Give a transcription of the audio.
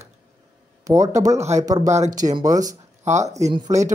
Portable hyperbaric chambers are inflatable.